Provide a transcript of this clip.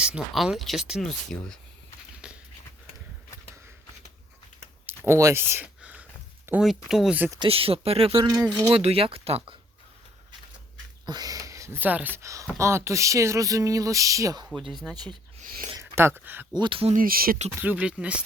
Але частину з'їли. Ось. Ой, Тузик, ти що, перевернув воду, як так? Ой, зараз. А, то ще зрозуміло, ще ходять, значить. Так, от вони ще тут люблять.